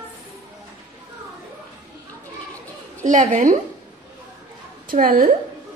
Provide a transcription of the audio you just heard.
11, 12.